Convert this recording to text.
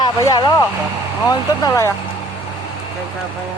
พญาล่ออ๋อต้นอะไรอ่ะ เป็นข้าวไป